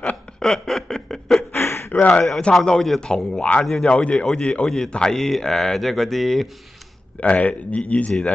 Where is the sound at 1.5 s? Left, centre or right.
Left.